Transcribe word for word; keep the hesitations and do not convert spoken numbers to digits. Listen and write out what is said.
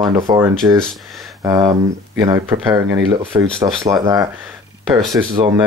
Off oranges, um, you know, preparing any little foodstuffs like that. Pair of scissors on there.